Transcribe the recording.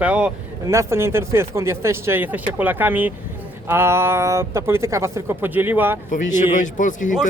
PO. Nas to nie interesuje, skąd jesteście, jesteście Polakami, a ta polityka was tylko podzieliła. Powinniście bronić polskich interesów.